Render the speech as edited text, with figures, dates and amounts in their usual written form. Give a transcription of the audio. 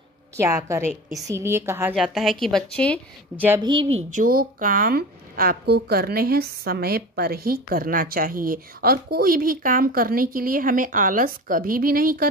क्या करे। इसीलिए कहा जाता है कि बच्चे जब भी जो काम आपको करने हैं समय पर ही करना चाहिए और कोई भी काम करने के लिए हमें आलस कभी भी नहीं करना।